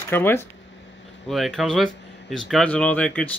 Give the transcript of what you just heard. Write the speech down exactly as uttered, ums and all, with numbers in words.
Come with? Well, that it comes with his guns and all that good stuff.